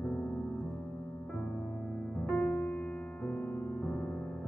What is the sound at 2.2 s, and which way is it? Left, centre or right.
Music, centre.